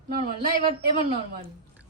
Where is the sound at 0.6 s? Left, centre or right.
Centre.